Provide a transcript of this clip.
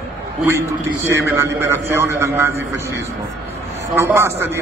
Qui tutti insieme la liberazione dal nazifascismo. Non basta dire.